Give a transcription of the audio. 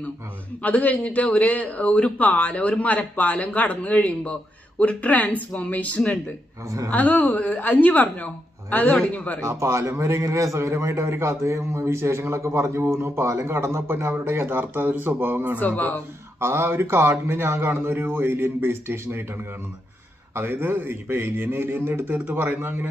അത് കഴിഞ്ഞിട്ട് ഒരു പാലം, ഒരു മരപ്പാലം കടന്നു കഴിയുമ്പോ ഒരു ട്രാൻസ്ഫോർമേഷൻ ഉണ്ട്. അത് അഞ്ഞു പറഞ്ഞോ, അത് തുടങ്ങി പറയും. ആ പാലം വരെ ഇങ്ങനെ രസകരമായിട്ട് അവർ കഥയും വിശേഷങ്ങളൊക്കെ പറഞ്ഞു പോകുന്നു. പാലം കടന്നപ്പോ അവരുടെ യഥാർത്ഥ ഒരു സ്വഭാവം കാണുന്നത്. ആ ഒരു കാടിനെ ഞാൻ കാണുന്ന ഒരു alien base station ആയിട്ടാണ് കാണുന്നത്. അതായത് ഇപ്പൊ ഏലിയൻ എടുത്തെടുത്ത് പറയുന്ന അങ്ങനെ.